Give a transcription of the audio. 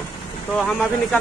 तो हम अभी निकल।